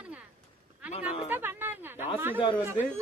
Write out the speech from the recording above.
அன்னைக்கு அப்படித்தான் பண்ணாருங்க. தாசில்தார் வந்து.